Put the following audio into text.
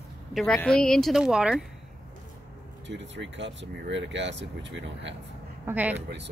Directly into the water. 2 to 3 cups of muriatic acid, which we don't have. Okay.